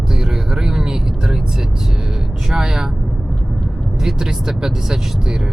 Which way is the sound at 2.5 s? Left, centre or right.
Centre.